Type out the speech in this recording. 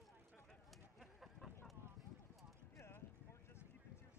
Yeah, or just keep it to yourself.